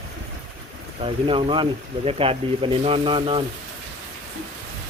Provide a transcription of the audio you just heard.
ไปพี่น้องนอนบรรยากาศดีปานนี้นอนนอนนอน